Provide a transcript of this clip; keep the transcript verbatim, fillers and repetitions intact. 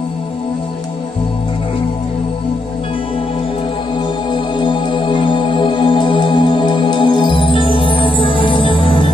(no speech)